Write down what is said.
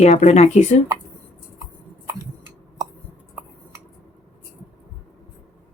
એ આપણે નાખીશું.